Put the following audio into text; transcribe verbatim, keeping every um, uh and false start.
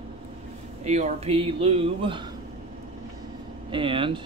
A R P lube and